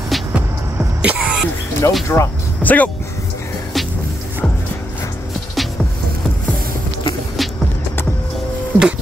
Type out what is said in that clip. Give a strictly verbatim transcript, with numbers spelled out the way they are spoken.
No drops. Say go.